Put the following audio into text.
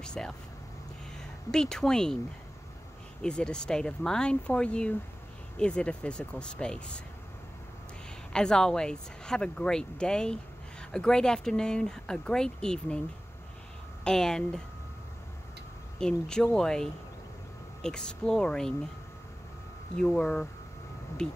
Yourself. Between. Is it a state of mind for you? Is it a physical space? As always, have a great day, a great afternoon, a great evening, and enjoy exploring your between.